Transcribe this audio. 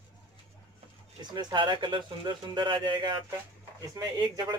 इसमें सारा कलर सुंदर सुंदर आ जाएगा आपका। इसमें एक जबरदस्त।